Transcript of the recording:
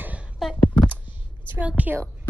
But it's real cute.